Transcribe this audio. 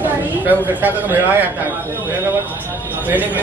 सब इकट्ठा करके भिड़ाया जाता है इसको। भिड़ाने के बाद।